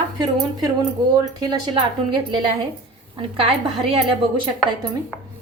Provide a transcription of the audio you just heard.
फिरवून फिरवून गोल ठील अशी लाटून घेतलेले आहे आणि काय भारी आल्या बघू शकताय तुम्ही.